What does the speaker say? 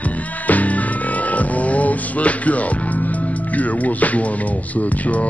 Oh, Sir Cap. Yeah, what's going on, Sir Charles?